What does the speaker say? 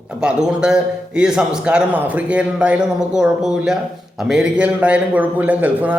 അപ്പം അതുകൊണ്ട് ഈ സംസ്കാരം ആഫ്രിക്കയിലുണ്ടായാലും നമുക്ക് കുഴപ്പമില്ല, അമേരിക്കയിലുണ്ടായാലും കുഴപ്പമില്ല, ഗൾഫ്.